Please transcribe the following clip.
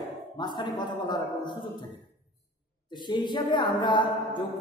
মাঝখানে কথা বলার কোনো সুযোগ থাকে না। তো সেই হিসাবে আমরা যোগ।